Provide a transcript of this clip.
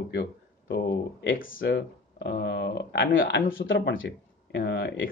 ઉપયોગ. તો એક્સ, આનું સૂત્ર પણ છે.